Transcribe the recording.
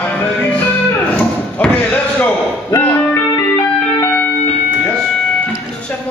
Ladies. Okay, let's go. One. Yes.